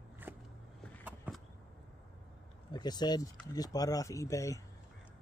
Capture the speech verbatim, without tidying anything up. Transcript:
Like I said, I just bought it off eBay.